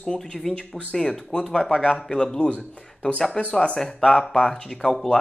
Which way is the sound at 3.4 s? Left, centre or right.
Left.